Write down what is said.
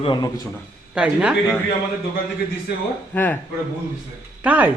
অন্য কিছু না। তাই না? পেডিগ্রি আমাদের দোকান থেকে দিছে ও, হ্যাঁ, ওরা ভুল দিছে। তাই?